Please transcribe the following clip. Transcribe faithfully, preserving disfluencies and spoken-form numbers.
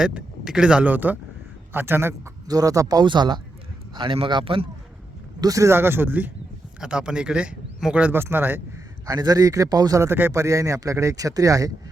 आहेत तिकडे झालं होतं. अचानक जोराचा पाऊस आला आणि मग आपण दुसरी जागा शोधली. आता आपण इकडे मोकळ्यात बसणार आहे आणि जरी इकडे पाऊस आला तर काही पर्याय नाही, आपल्याकडे एक छत्री आहे.